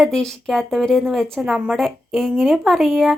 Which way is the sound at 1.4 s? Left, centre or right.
Centre.